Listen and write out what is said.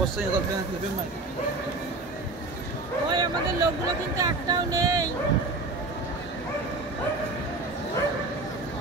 ওই আমাদের লোকগুলো কিন্তু একটাও নেই।